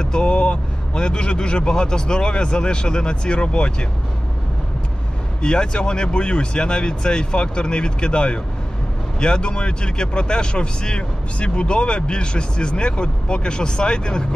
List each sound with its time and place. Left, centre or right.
0.0 s speech: left
5.4 s speech: left